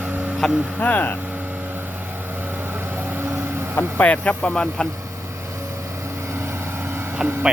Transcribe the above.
1,500 1,800ครับประมาณ1,800